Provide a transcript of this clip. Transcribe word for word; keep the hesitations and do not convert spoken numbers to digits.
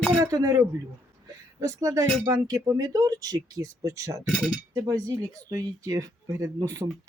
Багато не роблю. Розкладаю в банки помідорчики спочатку. Це базилік стоїть перед носом.